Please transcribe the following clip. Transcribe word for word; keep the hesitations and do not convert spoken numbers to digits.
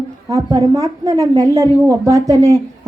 ಆ ಪರಮಾತ್ಮ ನಮ್ಮೆಲ್ಲರಿಗೂ ಒಬ್ಬಾತನೇ.